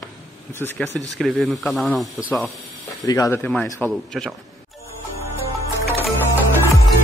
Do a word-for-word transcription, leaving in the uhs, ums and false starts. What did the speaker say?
Não se esqueça de inscrever no canal não, pessoal. Obrigado, até mais. Falou, tchau, tchau.